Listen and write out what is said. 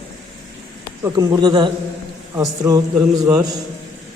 Bakın burada da astronotlarımız var.